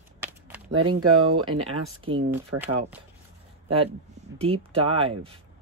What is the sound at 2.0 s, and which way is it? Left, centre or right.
Speech, centre.